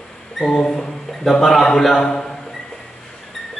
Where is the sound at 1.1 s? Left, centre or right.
Centre.